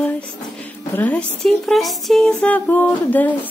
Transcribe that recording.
Прости, прости за гордость.